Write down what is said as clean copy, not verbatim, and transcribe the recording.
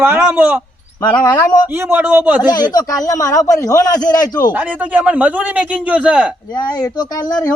વાળામાં. મારા વાળામાં? ઈ મોડવો બધો. અલ્યા, એ તો કાલના મારા ઉપર રિહો ના છે તું. તારે એ તો કે અમારી મજૂરી મેકીને ગયો છે. અલ્યા, એ તો કાલના.